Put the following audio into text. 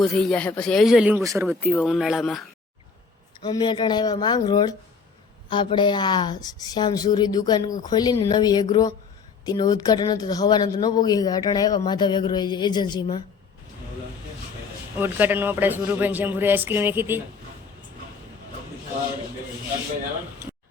થઈ જાય પછી આવી જાય લીંબુ શરબત પીવા ઉનાળામાં. અમે અટાણે આવ્યા માંગ રોડ. આપણે આ શ્યામ સુરી દુકાન ખોલીને નવી એગ્રો, તેનું ઉદઘાટન હતું, તો હવાના તો ન પોગી ગયા. અટાણે આવ્યા માધવ એગ્રો એજન્સીમાં. ઉદઘાટનમાં આપણે સુરુભાઈ શ્યામપુરી આઈસ્ક્રીમ રાખી હતી.